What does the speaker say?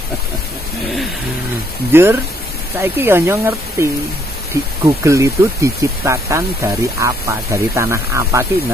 Njur saiki ya nyong ngerti di Google itu diciptakan dari apa, dari tanah apa ki.